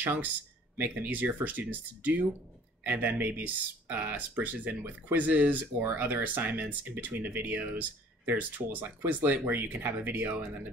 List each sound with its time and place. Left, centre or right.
0.0 s speech: right